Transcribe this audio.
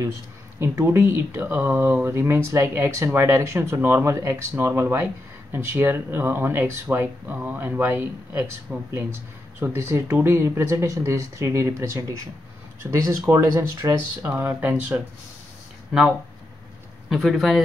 In 2D it remains like x and y direction, so normal x, normal y, and shear on x, y and y, x planes. So this is 2D representation, this is 3D representation. So this is called as a stress tensor. Now if you define